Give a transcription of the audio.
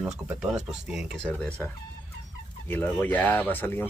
Unos copetones, pues tienen que ser de esa. Y luego ya va a salir un